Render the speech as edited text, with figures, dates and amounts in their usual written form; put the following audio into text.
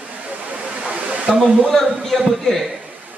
ತಮ್ಮ ಮೂಲ ವೃತ್ತಿಯ ಬಗ್ಗೆ.